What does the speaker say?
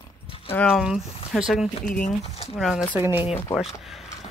Around her second eating, around the second eating, of course.